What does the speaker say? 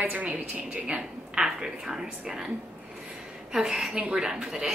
Or maybe changing it after the counters get in. Okay, I think we're done for the day.